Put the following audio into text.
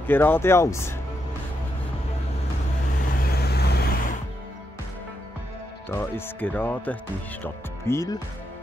Geradeaus. Da ist gerade die Stadt Biel.